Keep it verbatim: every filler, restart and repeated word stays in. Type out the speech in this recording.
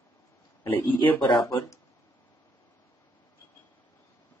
એટલે ઈ એ બરાબર.